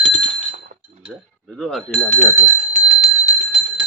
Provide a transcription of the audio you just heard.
Bido hati na bi hati.